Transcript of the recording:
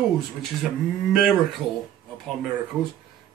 Which is a miracle upon miracles.